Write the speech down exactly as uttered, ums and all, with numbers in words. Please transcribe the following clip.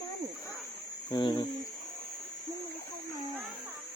อืม ไม่รู้เข้ามา